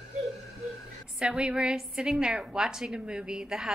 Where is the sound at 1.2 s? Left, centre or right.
Right.